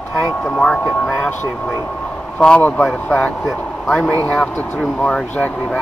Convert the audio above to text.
Tank the market massively, followed by the fact that I may have to, through more executive